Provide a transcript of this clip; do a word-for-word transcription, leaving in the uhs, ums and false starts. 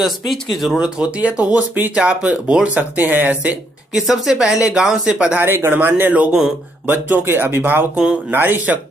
Speech की जरूरत होती है, तो वो स्पीच आप बोल सकते हैं ऐसे कि सबसे पहले गांव से पधारे गणमान्य लोगों, बच्चों के अभिभावकों, नारी शक्ति।